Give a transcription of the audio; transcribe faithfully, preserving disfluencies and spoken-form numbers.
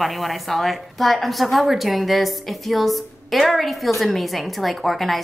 Funny when I saw it. But I'm so glad we're doing this. It feels, it already feels amazing to like organize.